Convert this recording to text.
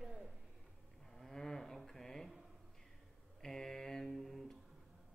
Ah, okay. And.